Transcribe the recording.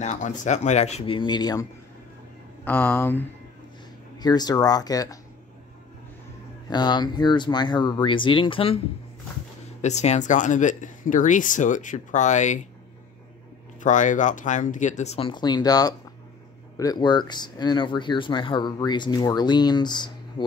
That one, so that might actually be a medium. Here's the Rocket. Here's my Harbor Breeze Eadington. This fan's gotten a bit dirty, so it should probably about time to get this one cleaned up. But it works. And then over here's my Harbor Breeze New Orleans.